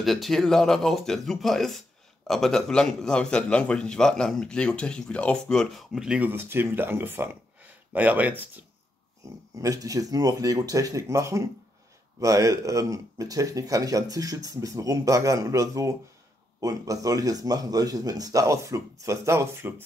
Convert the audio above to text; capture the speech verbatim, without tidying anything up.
Der Telelader raus, der super ist, aber da, so lange, da habe ich gesagt, so lange wollte ich nicht warten, habe ich mit Lego Technik wieder aufgehört und mit Lego System wieder angefangen. Naja, aber jetzt möchte ich jetzt nur noch Lego Technik machen, weil ähm, mit Technik kann ich am Tisch sitzen, ein bisschen rumbaggern oder so. Und was soll ich jetzt machen? Soll ich jetzt mit einem Star Wars Flug, zwei Star Wars Flug,